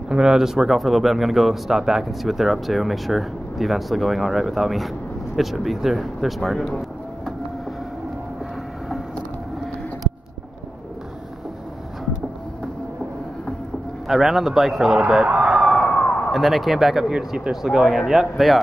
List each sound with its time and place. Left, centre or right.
0.1 s a man's voice: centre
14.0 s a man's voice: centre
15.2 s police car: right
15.5 s police car: centre
15.9 s a sound: centre
16.3 s a man's voice: centre